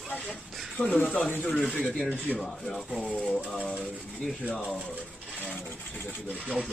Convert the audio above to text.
寸头的造型就是这个电视剧嘛，然后一定是要这个标准。